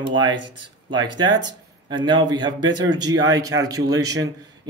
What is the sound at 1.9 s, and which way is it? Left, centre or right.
Speech, centre.